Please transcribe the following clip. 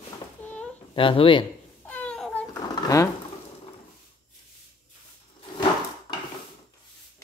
¿Te vas a subir? ¿Ah?